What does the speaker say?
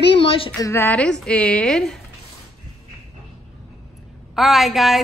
Pretty much that is it. All right, guys.